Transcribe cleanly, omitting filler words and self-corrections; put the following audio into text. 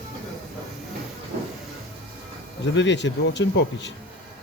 Żeby wiecie, było czym popić.